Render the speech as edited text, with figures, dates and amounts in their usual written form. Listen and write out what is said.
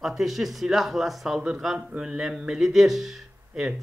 Ateşli silahla saldırgan önlenmelidir. Evet.